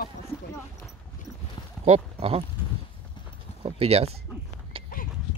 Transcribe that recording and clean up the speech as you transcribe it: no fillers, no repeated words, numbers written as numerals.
Hopp, aha. Hopp, vigyázz!